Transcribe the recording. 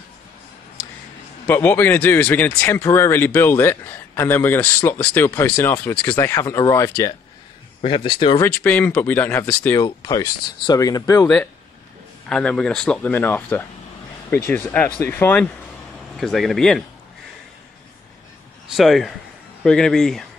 But what we're going to do is we're going to temporarily build it, and then we're going to slot the steel posts in afterwards because they haven't arrived yet. We have the steel ridge beam, but we don't have the steel posts. So we're going to build it, and then we're going to slot them in after, which is absolutely fine because they're going to be in. So we're going to be